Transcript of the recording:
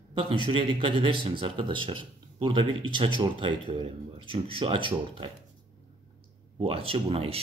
Bakın şuraya dikkat ederseniz arkadaşlar, burada bir iç açıortay teoremi var. Çünkü şu açıortay. Bu açı buna eşit.